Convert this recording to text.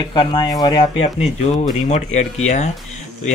करना है और यहाँ पे आपने जो रिमोट ऐड किया है तो।